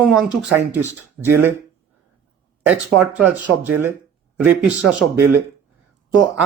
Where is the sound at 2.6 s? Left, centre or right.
Centre.